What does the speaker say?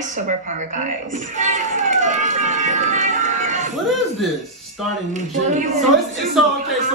Superpower, guys. What is this? Starting new gym. So okay. So.